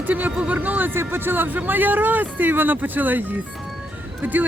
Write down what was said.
Потім я повернулася і почала вже моя Растя, і вона почала їсти. Хотіла.